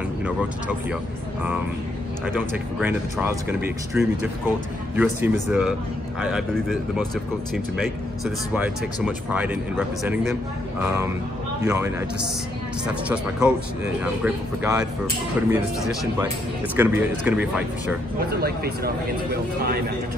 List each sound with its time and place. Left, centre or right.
2.2 s speech: centre
8.2 s a man's voice: centre
18.3 s speech: right